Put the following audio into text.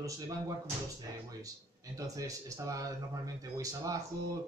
Los de Vanguard como los de Waze. Entonces estaba normalmente Waze abajo.